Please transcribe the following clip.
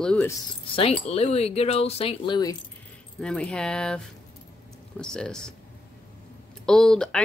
Louis. St. Louis, good old St. Louis. And then we have, what's this? Old